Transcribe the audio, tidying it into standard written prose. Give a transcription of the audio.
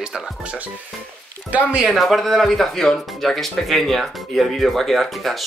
Ahí están las cosas. También, aparte de la habitación, ya que es pequeña y el vídeo va a quedar quizás